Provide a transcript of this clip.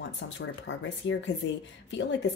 Want some sort of progress here because they feel like this.